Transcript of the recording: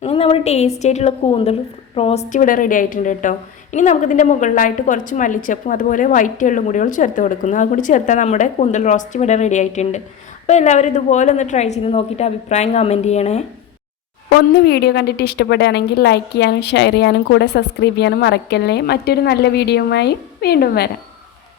അങ്ങനെ നമ്മുടെ ടേസ്റ്റി ആയിട്ടുള്ള കൂന്തൽ റോസ്റ്റ് ഇവിടെ റെഡി ആയിട്ടുണ്ട് കേട്ടോ. ഇനി നമുക്കിതിന്റെ മുകളിലായിട്ട് കുറച്ച് മല്ലിച്ചപ്പും അതുപോലെ വൈറ്റ് എള്ളും കൂടി ചേർത്ത് കൊടുക്കുന്നു. അതുകൂടി ചേർത്താൽ നമ്മുടെ കൂന്തൽ റോസ്റ്റ് ഇവിടെ റെഡി ആയിട്ടുണ്ട്. അപ്പോൾ എല്ലാവരും ഇതുപോലെ ഒന്ന് ട്രൈ ചെയ്ത് നോക്കിയിട്ട് അഭിപ്രായം കമൻറ്റ് ചെയ്യണേ. ഒന്ന് വീഡിയോ കണ്ടിട്ട് ഇഷ്ടപ്പെടുകയാണെങ്കിൽ ലൈക്ക് ചെയ്യാനും ഷെയർ ചെയ്യാനും കൂടെ സബ്സ്ക്രൈബ് ചെയ്യാനും മറക്കല്ലേ. മറ്റൊരു നല്ല വീഡിയോയുമായി വീണ്ടും വരാം.